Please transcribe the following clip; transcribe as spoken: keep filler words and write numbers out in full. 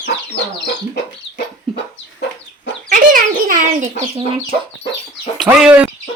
Aunty, aunty, ನಾನು ಇಟ್ಕೊತೀನಿ aunty. ಅಯ್ಯೋ.